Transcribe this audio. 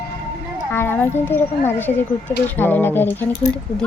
আর আমার কিন্তু এরকম মাঝে সাঝে ঘুরতে বেশ ভালো লাগে। আর এখানে কিন্তু।